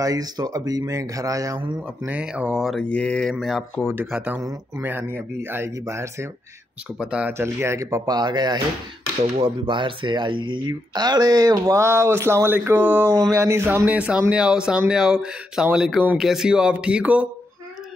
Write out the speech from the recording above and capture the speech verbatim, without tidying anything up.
Guys तो अभी मैं घर आया हूँ अपने और ये मैं आपको दिखाता हूँ। उम्मे हानी अभी आएगी बाहर से, उसको पता चल गया है कि पापा आ गया है, तो वो अभी बाहर से आएगी। अरे वाह, अस्सलाम वालेकुम उम्मे हानी, सामने सामने आओ, सामने आओ। अस्सलाम वालेकुम, कैसी हो आप, ठीक हो?